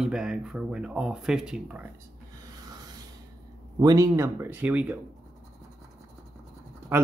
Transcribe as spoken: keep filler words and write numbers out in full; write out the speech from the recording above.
Bag for win all fifteen prize. Winning numbers, here we go.